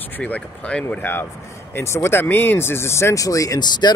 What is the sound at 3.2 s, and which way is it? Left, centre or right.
Speech, left.